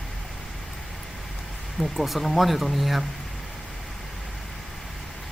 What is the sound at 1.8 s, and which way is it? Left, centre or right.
Speech, centre.